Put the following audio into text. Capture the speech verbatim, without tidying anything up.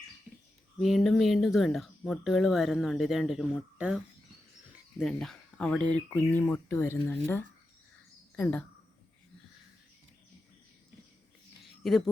വീണ്ടും വീണ്ടും ഇത് കണ്ടോ, മൊട്ടുകൾ വരുന്നുണ്ട്. ഇതേണ്ട ഒരു മൊട്ട്, ഇത് കണ്ടോ, അവിടെ ഒരു കുഞ്ഞി മൊട്ട് വരുന്നുണ്ട്, കണ്ടോ. ഇത്.